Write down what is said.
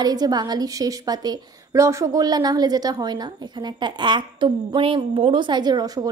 আর এই যে বাঙালির শেষ পাতে রসগোল্লা না হলে যেটা হয় না, এখানে একটা এত মানে বড় সাইজের রসগোল্লা।